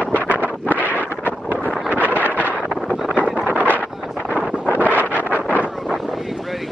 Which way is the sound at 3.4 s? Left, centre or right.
Right.